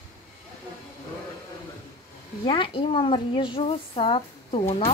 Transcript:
Ja imam rižu sa tunom.